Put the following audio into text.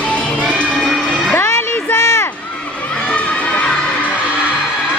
Да, Лиза!